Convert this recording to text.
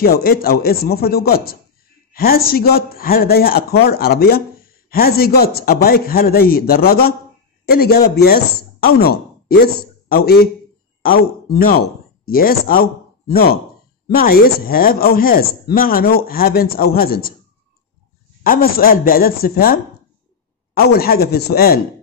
أو it أو اسم مفرد و got. Has she got، هل لديها a car عربية؟ Has he got a bike، هل لديه دراجة؟ الإجابة ب yes أو no. Yes أو إيه؟ أو no. Yes أو no. مع yes have أو has، مع no haven't أو hasn't. أما السؤال بأداة استفهام، أول حاجة في السؤال.